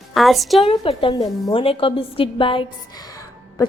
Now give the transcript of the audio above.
આ સ્ટોલ ઉપર તમને મોનેકો બિસ્કિટ બાઇટ્સ.